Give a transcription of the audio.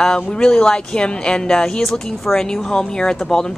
We really like him, and he is looking for a new home here at the Baldwin.